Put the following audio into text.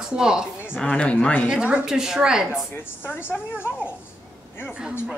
Cloth. I don't know, he might. It's ripped to shreds. It's 37 years old. Beautiful expression.